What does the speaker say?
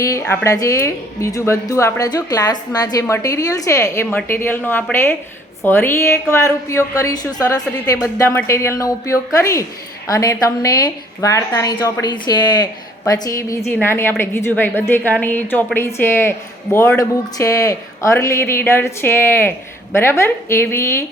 આપણા જે બીજું બધું આપણા જો ક્લાસમાં જે મટીરિયલ છે, એ મટીરિયલનો આપણે ફરી એકવાર ઉપયોગ કરીશું. સરસ રીતે બધા મટીરિયલનો ઉપયોગ કરી અને તમને વાર્તાની ચોપડી છે, પછી બીજી નાની આપણે ગીજુભાઈ બધેકાની ચોપડી છે, બોર્ડ બુક છે, અર્લી રીડર છે, બરાબર? એવી.